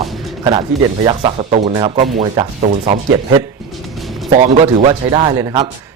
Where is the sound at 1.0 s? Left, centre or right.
Centre.